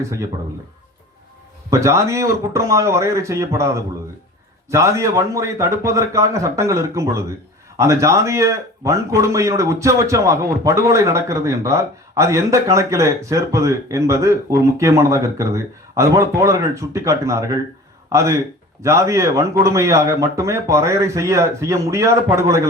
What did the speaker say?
செய்யப்படவில்லை. இப்ப ஜாதியை ஒரு குற்றமாக வரையறை செய்யப்படாத பொழுது, ஜாதிய வன்முறையை தடுப்பதற்காக சட்டங்கள் இருக்கும் பொழுது, அந்த ஜாதிய வன்கொடுமையினுடைய உச்சபட்சமாக ஒரு படுகொலை நடக்கிறது என்றால் அது எந்த கணக்கிலே சேர்ப்பது என்பது ஒரு முக்கியமானதாக இருக்கிறது. அதுபோல தோழர்கள் சுட்டிக்காட்டினார்கள், அது ஜாதிய வன்கொடுமையாக மட்டுமே வரையறை செய்ய முடியாத படுகொலைகள்.